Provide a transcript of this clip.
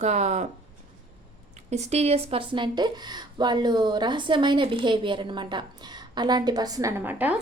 ఒక mysterious person అంటే వాళ్ళు రహస్యమైన బిహేవియర్ అనమాట, అలాంటి పర్సన్ అనమాట.